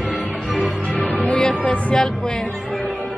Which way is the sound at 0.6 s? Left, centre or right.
Left.